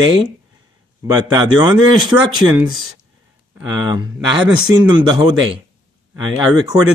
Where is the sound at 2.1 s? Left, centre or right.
Centre.